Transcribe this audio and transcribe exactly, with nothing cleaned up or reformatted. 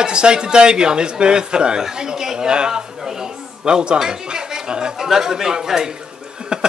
To say to Davey on his birthday? Well done. Let them eat cake.